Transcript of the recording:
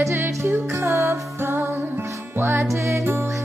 Did you come from? Why did you?